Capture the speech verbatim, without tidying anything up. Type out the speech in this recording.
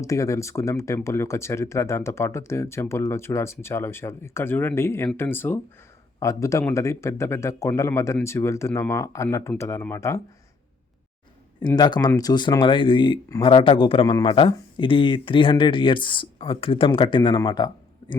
పూర్తిగా తెలుసుకుందాం టెంపుల్ యొక్క చరిత్ర, దాంతోపాటు టెంపుల్లో చూడాల్సిన చాలా విషయాలు. ఇక్కడ చూడండి, ఎంట్రన్స్ అద్భుతంగా ఉంటుంది. పెద్ద పెద్ద కొండల మధ్య నుంచి వెళ్తున్నామా అన్నట్టు ఉంటుంది అనమాట. ఇందాక మనం చూస్తున్నాం కదా, ఇది మరాఠా గోపురం అనమాట. ఇది three hundred years క్రితం కట్టిందనమాట.